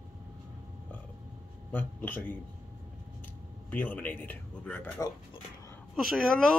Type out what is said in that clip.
Well, looks like he be eliminated. We'll be right back. Oh, we'll say hello.